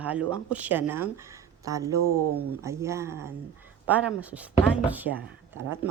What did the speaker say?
Haluan ko siya ng talong. Ayan. Para masustansya. Tara't.